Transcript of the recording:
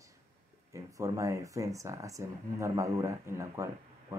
En forma de defensa hacemos una armadura en la cual